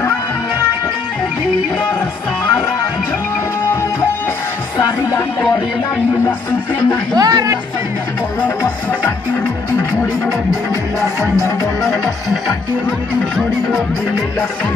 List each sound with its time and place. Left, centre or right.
7.2 s speech: right